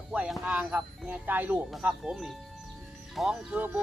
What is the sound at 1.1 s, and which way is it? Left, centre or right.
Speech, right.